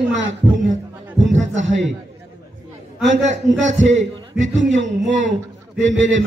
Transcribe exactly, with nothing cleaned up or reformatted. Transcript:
Ma khumsa chahai angka ungka che bitung yong mo dembele.